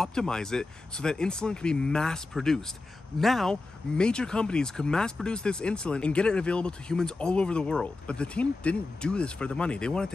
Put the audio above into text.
Optimize it so that insulin can be mass produced. Now, major companies could mass produce this insulin and get it available to humans all over the world. But the team didn't do this for the money. They wanted to